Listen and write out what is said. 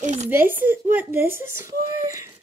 Is this what this is for?